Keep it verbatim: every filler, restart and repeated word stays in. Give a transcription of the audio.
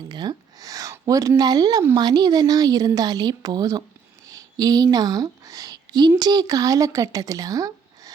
ஒரு நல்ல மனிதனாக இருந்தாலே போதும். ஏன்னா இன்றைய காலகட்டத்தில்.